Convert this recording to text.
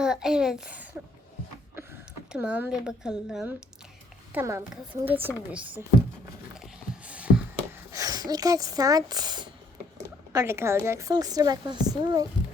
Evet. Tamam, bir bakalım. Tamam kızım, geçebilirsin. Birkaç saat orada kalacaksın. Kusura bakmasın.